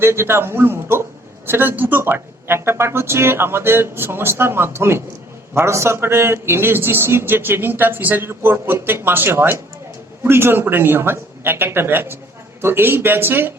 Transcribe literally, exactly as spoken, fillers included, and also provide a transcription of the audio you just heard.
যেটা মূল মোটো সেটা দুটো পার্ট। একটা পার্ট হচ্ছে আমাদের সংস্থার মাধ্যমে ভারত সরকারের এনএসডিসির যে ট্রেনিংটা ফিশারির উপর প্রত্যেক মাসে হয়, কুড়ি জন করে নিয়ে হয় এক একটা ব্যাচ। তো এই ব্যাচে।